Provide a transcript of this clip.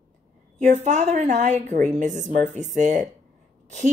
Your father and I agree, Mrs. Murphy said.